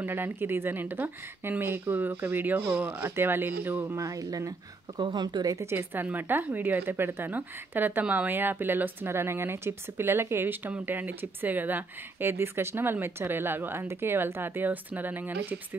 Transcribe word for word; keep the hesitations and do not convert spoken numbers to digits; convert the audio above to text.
ఉండడానికి రీజన్ ఏంటిదో నేను మీకు ఒక వీడియో హో అత్తయ్య వాళ్ళ ఇల్లు మా ఇల్లు అని ఒక హోమ్ టూర్ అయితే చేస్తాను అనమాట. వీడియో అయితే పెడతాను. తర్వాత మామయ్య పిల్లలు వస్తున్నారు అనగానే చిప్స్, పిల్లలకి ఏవి ఇష్టం ఉంటాయండి, చిప్సే కదా, ఏది తీసుకొచ్చినా వాళ్ళు మెచ్చారు ఎలాగో. అందుకే వాళ్ళ తాతయ్య వస్తున్నారు అనగానే చిప్స్.